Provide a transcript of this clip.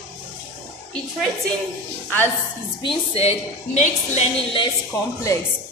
Iterating, as is being said, makes learning less complex.